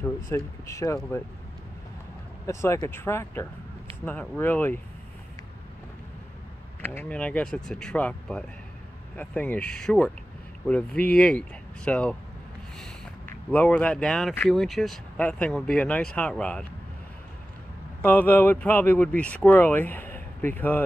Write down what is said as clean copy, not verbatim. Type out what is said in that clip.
To it so you could show, but it's like a tractor. It's not really, I mean, I guess it's a truck, but that thing is short with a V8. So lower that down a few inches, that thing would be a nice hot rod. Although it probably would be squirrely because